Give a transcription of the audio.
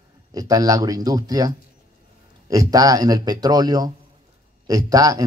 Está en la agroindustria, está en el petróleo, está en